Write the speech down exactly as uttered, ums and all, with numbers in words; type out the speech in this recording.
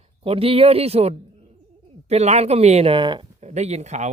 คนที่เยอะที่สุด เป็นล้านก็มีนะ ได้ยินข่าว